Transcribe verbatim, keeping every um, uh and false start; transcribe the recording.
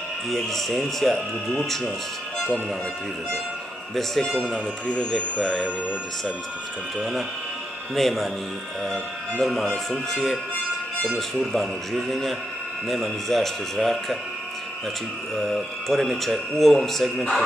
I egzistencija, budućnost komunalne privrede. Bez te komunalne privrede, koja je evo ovdje sad ispred kantona, nema ni a, normalne funkcije, odnosno urbanog življenja, nema ni zaštite zraka. Znači, a, poremećaj u ovom segmentu.